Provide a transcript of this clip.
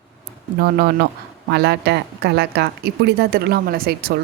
No no no, மலாட்டை கலாக்கா இப்படி தான் Tiruvannamalai side சொல்கிறோம்.